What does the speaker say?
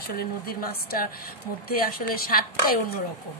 আসলে নদীর মাছটার মধ্যে আসলে স্বাদটাই অন্যরকম।